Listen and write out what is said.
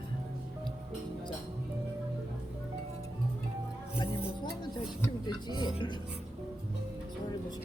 진짜. 아니 뭐 소화만 잘 시키면 되지. 소화를 못.